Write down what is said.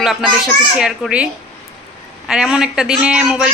আপনাদের সাথে শেয়ার করি। আর এমন একটা দিনে মোবাইল।